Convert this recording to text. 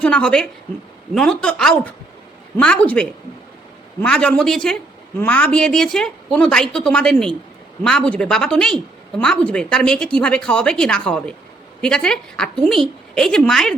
হবে, ননদ তো আউট, মা বুঝবে। মা জন্ম দিয়েছে, মা বিয়ে দিয়েছে, কোনো দায়িত্ব তোমাদের নেই। মা বুঝবে, বাবা তো নেই, তো মা বুঝবে তার মেয়েকে কিভাবে খাওয়াবে কি না খাওয়াবে, ঠিক আছে? আর তুমি এই যে মায়ের